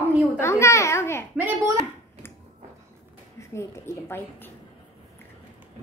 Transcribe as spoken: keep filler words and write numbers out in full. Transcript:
नहीं होता। Okay, okay. मैंने बोला। Just need to eat a bite.